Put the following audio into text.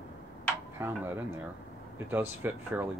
Pound that in there. It does fit fairly